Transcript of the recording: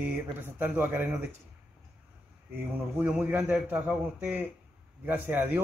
Representando a Carabineros de Chile. Un orgullo muy grande haber trabajado con usted, gracias a Dios.